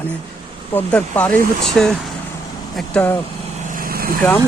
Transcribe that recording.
মানে পদ্মার পাড়েই হচ্ছে একটা গ্রাম।